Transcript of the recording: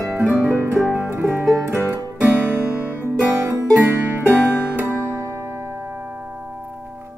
(no speech)